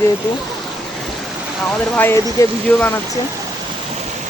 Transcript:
যেহেতু আমাদের ভাই এদিকে ভিডিও বানাচ্ছে।